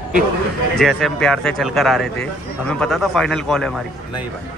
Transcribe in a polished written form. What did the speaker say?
जैसे हम प्यार से चल कर आ रहे थे, हमें पता था फाइनल कॉल है हमारी। नहीं भाई।